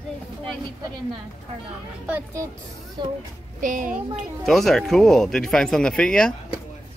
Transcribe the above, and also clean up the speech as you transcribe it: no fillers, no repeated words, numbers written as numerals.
That he put in the cart already. But it's so big. Those are cool. Did you find something to fit you?